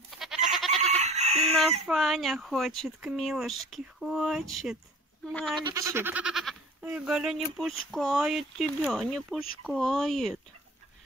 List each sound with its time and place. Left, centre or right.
0.5 s goat: centre
0.7 s fowl: centre
1.9 s speech: centre
5.6 s speech: centre